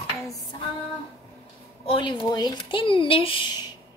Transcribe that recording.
ከዛ olive oil ትንሽ።